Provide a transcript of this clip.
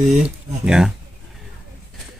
Ya.